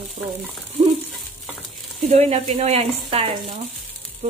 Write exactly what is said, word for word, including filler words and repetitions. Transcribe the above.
Prawn. Pinoy na Pinoy ang style, no?